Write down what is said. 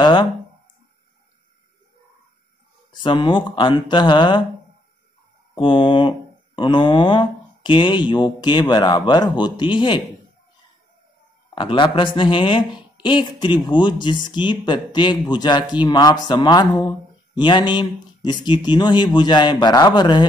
सम्मुख अंतः कोणों के योग के बराबर होती है। अगला प्रश्न है, एक त्रिभुज जिसकी प्रत्येक भुजा की माप समान हो, यानी जिसकी तीनों ही भुजाएं बराबर